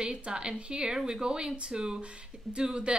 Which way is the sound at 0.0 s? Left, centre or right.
Right.